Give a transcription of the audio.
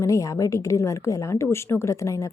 50 డిగ్రీల వరకు ఎలాంటి ఉష్ణోగ్రతనైనా.